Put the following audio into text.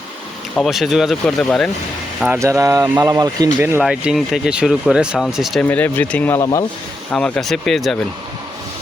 অবশ্যই যোগাযোগ করতে পারেন। আর যারা মালামাল কিনবেন, লাইটিং থেকে শুরু করে সাউন্ড সিস্টেমের এভরিথিং মালামাল আমার কাছে পেয়ে যাবেন।